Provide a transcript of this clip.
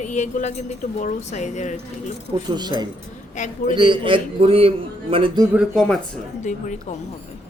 ইয়েগুলা কিন্তু একটু বড় সাইজের আর কি, এগুলো খুব সুন্দর। প্রচুর সাইজ। এক ভরি, দেড় ভরি, এক ভরি মানে 2 ভরি কম আছে। 2 ভরি কম হবে।